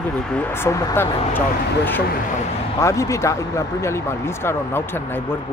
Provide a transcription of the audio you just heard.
တွေကိုအဆုံးမသတ်နိုင်ဘူးကြောင့်ဒီပွဲရှုံးနေပါတယ်။ဘာဖြစ်ဖြစ်ဒါအင်္ဂလန်ပရီးမီးယားလိမှာ Leeds ကတော့နောက်ထပ်နိုင်ပွဲ